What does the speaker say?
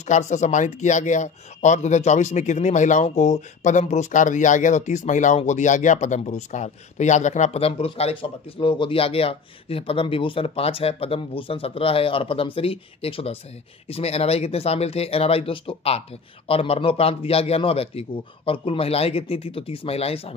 पुरस्कार से सम्मानित किया गया। और 2024 में कितनी महिलाओं को पद्म पुरस्कार दिया गया? तो 30 महिलाओं को दिया गया पद्म पुरस्कार। तो याद रखना पद्म पुरस्कार 132 लोगों को दिया गया, जिसमें पद्म विभूषण 5 है, पद्म भूषण 17 है और पद्मश्री 110 है। इसमें NRI कितने शामिल थे? NRI दोस्तों 8 और मरणोपरांत दिया गया 9 व्यक्ति को। और कुल महिलाएं कितनी थी? तो 30 महिलाएं शामिल।